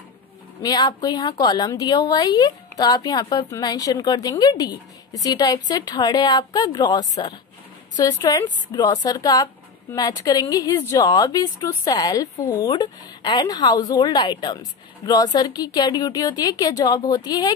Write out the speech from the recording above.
में आपको यहाँ कॉलम दिया हुआ है ये, तो आप यहाँ पर मेंशन कर देंगे डी। इसी टाइप से थर्ड है आपका grocer. So students, grocer का आप मैच करेंगे, his job is to sell food and household items. Grocer की क्या ड्यूटी होती है, क्या जॉब होती है?